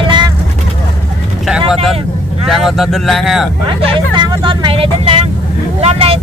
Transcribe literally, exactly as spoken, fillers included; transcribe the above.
Lan. Sang qua tên, sang qua tên Đinh Lan ha. Bởi vậy sang qua tên mày này Đinh Lan. Lên đây.